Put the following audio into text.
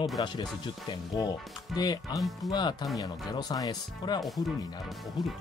ブラシレス 10.5 で、アンプはタミヤの 03S。これはお古になる、お古。